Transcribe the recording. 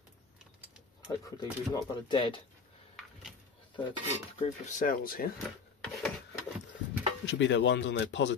Hopefully we've not got a dead 13th group of cells here, which will be the ones on the positive.